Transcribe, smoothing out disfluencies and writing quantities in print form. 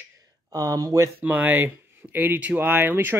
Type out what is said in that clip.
with my 82i. Let me show